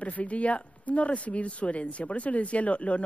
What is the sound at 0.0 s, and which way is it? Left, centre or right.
Speech, left.